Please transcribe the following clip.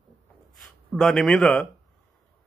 దాని మీద.